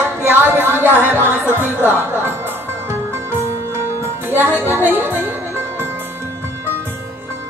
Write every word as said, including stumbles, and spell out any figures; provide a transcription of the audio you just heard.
त्याग किया है मां सती का, किया है कि नहीं?